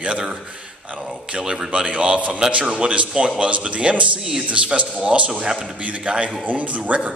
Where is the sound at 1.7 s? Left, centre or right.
Right.